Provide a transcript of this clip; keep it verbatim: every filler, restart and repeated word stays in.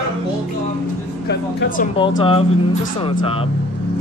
Cut, cut some bolt off and just on the top.